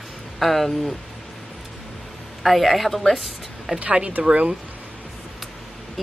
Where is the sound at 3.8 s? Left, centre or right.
Right.